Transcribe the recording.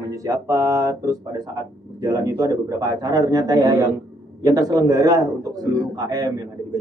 Siapa, terus pada saat berjalan itu ada beberapa acara ternyata ya yang terselenggara untuk seluruh UKM yang ada di.